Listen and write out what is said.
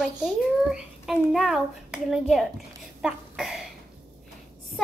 Right there. And now we're gonna get it back.